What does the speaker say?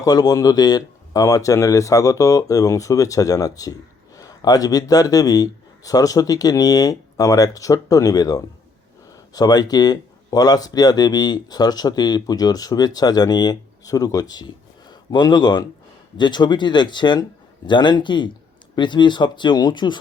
সকল বন্ধুদের আমার চ্যানেলে স্বাগত এবং শুভেচ্ছা জানাচ্ছি। আজ বিদ্যার দেবী সরস্বতীকে নিয়ে আমার এক ছোট্ট নিবেদন। সবাইকে পলাশপ্রিয়া দেবী সরস্বতী পুজোর শুভেচ্ছা জানিয়ে শুরু করছি। বন্ধুগণ, যে ছবিটি দেখছেন, জানেন কি পৃথিবীর সবচেয়ে উঁচু?